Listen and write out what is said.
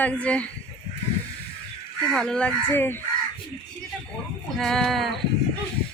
লাগছে, কি ভালো লাগছে। হ্যাঁ।